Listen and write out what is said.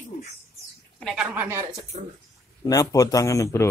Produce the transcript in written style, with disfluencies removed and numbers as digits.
Kena karmane arek sekru. Kenapa tangannya, Bro?